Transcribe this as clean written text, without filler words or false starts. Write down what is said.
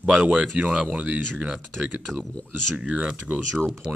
By the way, if you don't have one of these, you're going to have to take it to the, you're going to have to go 0.